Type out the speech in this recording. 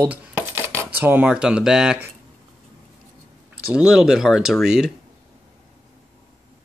It's hallmarked on the back. It's a little bit hard to read.